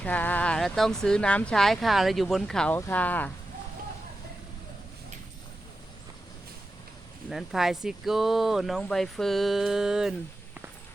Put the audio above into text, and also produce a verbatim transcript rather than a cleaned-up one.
ค่ะเราต้องซื้อน้ำใช้ค่ะ เราอยู่บนเขาค่ะ นั้นพายซิโก้ น้องใบเฟิร์น